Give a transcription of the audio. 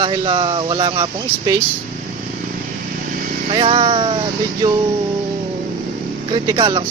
Dahil wala nga pong space, kaya medyo critical ang